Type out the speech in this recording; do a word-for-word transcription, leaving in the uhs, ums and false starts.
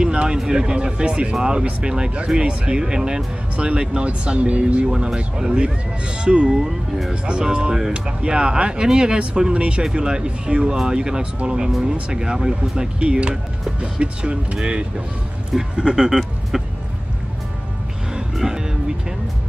Now in Hurricane Festival, we spend like three days here, and then suddenly like now it's Sunday, we wanna like leave soon. Yeah, it's the so, last day. Yeah, I, any of you guys from Indonesia, if you like, if you uh, you can like follow me on Instagram. I will put like here. Yeah, bitteschön. Nee, ich glaube. Uh, weekend.